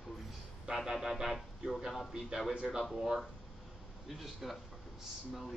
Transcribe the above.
Police. Da da da da. You cannot beat the Wizard of War. You just got fucking smelly.